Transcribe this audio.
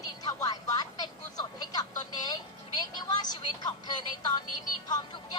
ดินถวายวัดเป็นกุศลให้กับตนเอง เรียกได้ว่าชีวิตของเธอในตอนนี้มีพร้อมทุกอย่าง